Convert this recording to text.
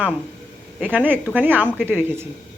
আম, এখানে একটুখানি আম কেটে রেখেছি।